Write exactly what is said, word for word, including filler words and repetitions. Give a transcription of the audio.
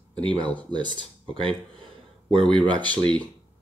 an email list, okay, where we were actually